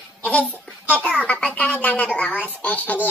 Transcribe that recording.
Kasi, eto, kapag ka naglalaro ako, especially